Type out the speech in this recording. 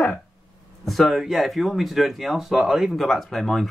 If you want me to do anything else, I'll even go back to playing Minecraft.